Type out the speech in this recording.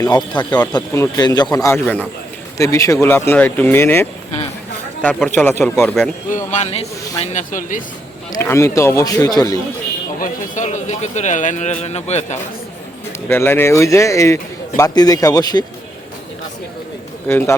Of থাকে, অর্থাৎ কোনো ট্রেন যখন আসবে না। তো এই বিষয়গুলো আপনারা একটু মেনে তারপর চলাচল করবেন। তুইও মানিস, মাইনা চলিস। আমি তো অবশ্যই চলি। অবশ্যই চলো, দেখে তো রেল লাইনে বয়ে থাকস। রেল লাইনে ওই যে এই বাতি দেখা বসি, কিন্তু।